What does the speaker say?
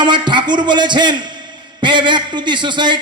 আমার ঠাকুর বলেছেন, pay back to the society.